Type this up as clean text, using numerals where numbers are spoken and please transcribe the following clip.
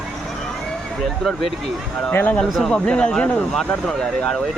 ఇప్పుడు వెళ్తున్నాడు బయటికి. ఆడ ఎలా కలుస్తుంది, public కలిసిండు. మాట్లాడుతున్నాడు గారు ఆడ పోయి.